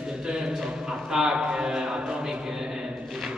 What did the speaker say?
The terms of attack, atomic and.